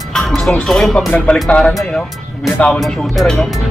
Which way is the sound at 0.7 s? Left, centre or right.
Centre.